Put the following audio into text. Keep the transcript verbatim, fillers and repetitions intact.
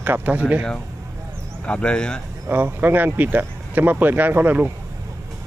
กลับตอนทีนี้ แล้ว กลับเลยใช่ไหม อ๋อก็งานปิดอ่ะ จะมาเปิดงานเขาเหรอลุง